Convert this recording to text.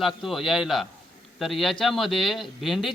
लागतो यायला. तर याच्यामध्ये भेंडी.